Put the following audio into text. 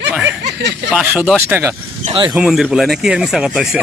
510 টাকা। ওই হুমন্দির পোলাই না কি এর মিশা কথা হয়েছে।